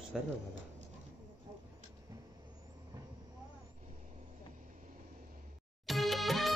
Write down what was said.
सर्वदा।